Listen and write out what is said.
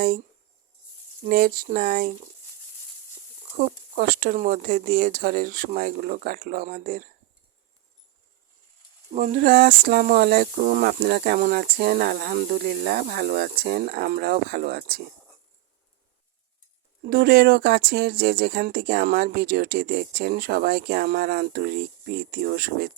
Net নাই, খুব কষ্টের মধ্যে দিয়ে ঝড়ের সময়গুলো কাটলো আমাদের। বন্ধুরা আসসালামু আলাইকুম, আপনারা কেমন আছেন? আলহামদুলিল্লাহ ভালো আছেন, আমরাও ভালো আছি। দূরের ও কাছের যে যেখান থেকে আমার ভিডিওটি দেখছেন সবাইকে আমার আন্তরিক প্রীতি ও শুভেচ্ছা।